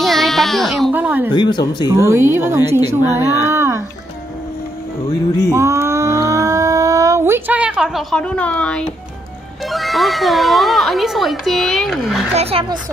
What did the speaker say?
ไงแป๊บเดียวเองมันก็ลอยเลย เฮ้ยผสมสี เฮ้ยผสมสีสวยอ่ะ เฮ้ยดูดิ ว้าวอุ้ยช่อแฮขอดูหน่อย โอ้โห อันนี้สวยจริง เธอชอบผส